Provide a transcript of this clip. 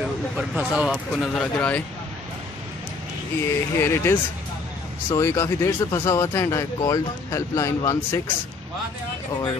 ऊपर फंसा हुआ आपको नज़र आ रहा है, ये here it is. सो ये काफ़ी देर से फंसा हुआ था and I called helpline 16 और।